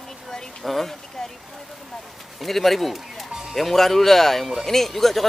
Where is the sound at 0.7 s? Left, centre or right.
Centre.